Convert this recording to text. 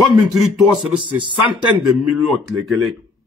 Min t'i tɔgɔ sɛbɛn, c'est centaine de millions tile kelen.